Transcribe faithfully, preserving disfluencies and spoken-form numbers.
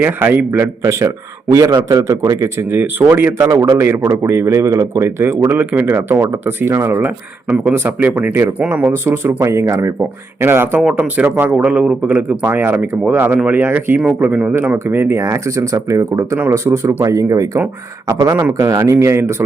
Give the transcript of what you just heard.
High blood pressure, உயர் ரத்த அழுத்தத்தை குறைக்க செஞ்சு, சோடியத்தால் உடலில் ஏற்படக்கூடிய விளைவுகளை குறைத்து, உடலுக்கு வேண்டிய ரத்த ஓட்டத்தை சீரான அளவில் நமக்கு வந்து சப்ளை பண்ணிகிட்டே இருக்கும். நம்ம வந்து சுறுசுறுப்பாக இயங்க ஆரம்பிப்போம். ஏன்னா ரத்த ஓட்டம் சிறப்பாக உடல் உறுப்புகளுக்கு பாய ஆரம்பிக்கும் போது அதன் வழியாக ஹீமோகுளோபின் வந்து நமக்கு வேண்டிய ஆக்சிஜன் சப்ளைவை கொடுத்து நம்மளை சுறுசுறுப்பாக இயங்க வைக்கும். அப்போ தான் நமக்கு அனிமியா என்று சொல்ல.